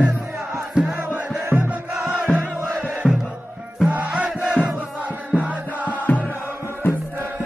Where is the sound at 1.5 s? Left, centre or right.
Left.